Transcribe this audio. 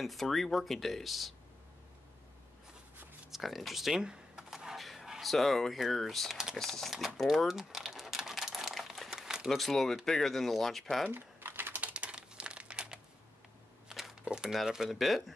In 3 working days. It's kind of interesting. So here's, I guess this is the board. It looks a little bit bigger than the Launchpad. Open that up in a bit.